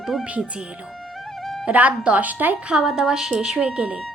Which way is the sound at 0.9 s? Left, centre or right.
Centre.